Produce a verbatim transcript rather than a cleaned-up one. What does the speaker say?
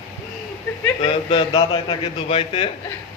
তো দাদাই থাকে দুবাইতে।